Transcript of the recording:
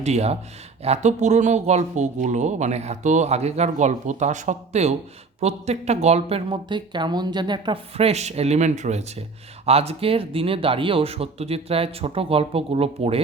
Idea. এত পুরনো গল্পগুলো, মানে এত আগেকার গল্প, তা সত্ত্বেও প্রত্যেকটা গল্পের মধ্যে কেমন যেন একটা ফ্রেশ এলিমেন্ট রয়েছে। আজকের দিনে দাঁড়িয়েও সত্যজিৎ রায়ের ছোটো গল্পগুলো পড়ে।